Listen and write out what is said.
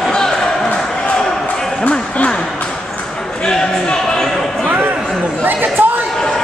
Come on, come on. Make it tight!